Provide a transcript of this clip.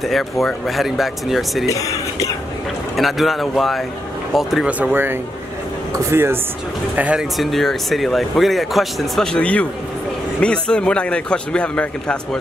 The airport, we're heading back to New York City, and I do not know why all three of us are wearing kufiyas and heading to New York City. Like, we're gonna get questioned, especially you. Me and Slim, we're not gonna get questioned. We have American passports.